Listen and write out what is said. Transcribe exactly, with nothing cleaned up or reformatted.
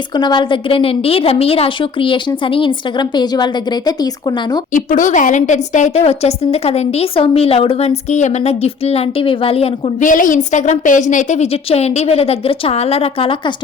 తీసుకున్న వాళ్ళ దగ్గరేనండి. Rummy రాషు creations అని ఇన్స్టాగ్రామ్ పేజ్ వాళ్ళ దగ్గర అయితే తీసుకున్నాను. ఇప్పుడు వ్యాలంటైన్స్ డే అయితే వచ్చేస్తుంది కదండి. సో మీ లవ్డ్ వన్స్ కి ఏమన్నా గిఫ్ట్ లాంటివి ఇవ్వాలి అనుకుంటే వీళ్ళ ఇన్స్టాగ్రామ్ పేజ్ అయితే విజిట్ చేయండి. వీళ్ళ దగ్గర చాలా రకాల కస్టమ్.